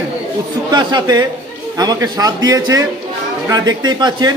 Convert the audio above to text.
উৎসুকতার সাথে আমাকে সাথ দিয়েছে, আপনারা দেখতেই পাচ্ছেন।